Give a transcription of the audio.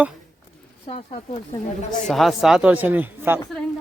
6-7 वर्षांनी. 6-7 वर्षांनी.